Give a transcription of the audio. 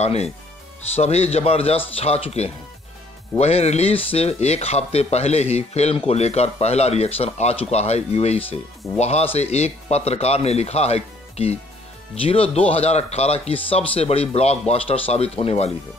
गाने सभी जबरदस्त छा चुके हैं। वहीं रिलीज से एक हफ्ते पहले ही फिल्म को लेकर पहला रिएक्शन आ चुका है यूएई से। वहां से एक पत्रकार ने लिखा है कि जीरो 2018 की सबसे बड़ी ब्लॉकबस्टर साबित होने वाली है।